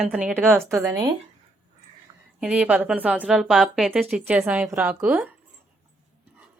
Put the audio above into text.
ఎంత నీట్గా వస్తుందని. ఇది 11 సంవత్సరాల పాపకి అయితే స్టిచ్ చేసాం ఈ ఫ్రాకు.